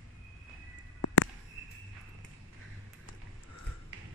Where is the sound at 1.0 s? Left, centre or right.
Left.